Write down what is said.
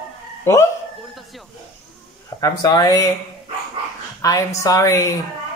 Oh! I'm sorry. I'm sorry.